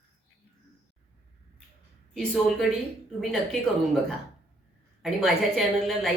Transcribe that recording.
ही सोलकढी तुम्ही नक्की करून बघा आणि माझ्या चॅनलला लाईक.